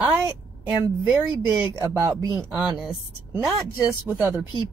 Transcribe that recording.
I am very big about being honest, not just with other people.